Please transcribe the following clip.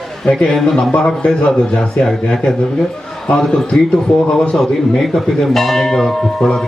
ಯಾಕೆ ಅಂದ್ರೆ number of days ಅದು ಜಾಸ್ತಿ ಆಗುತ್ತೆ. ಯಾಕೆ ಅಂತಂದರೆ ಅದಕ್ಕೆ 3 ಟು 4 ಅವರ್ಸ್ ಅದು ಮೇಕಪ್ ಇದೆ ಮಾರ್ನಿಂಗ್ ಕುತ್ಕೊಳ್ಳೋದಕ್ಕೆ.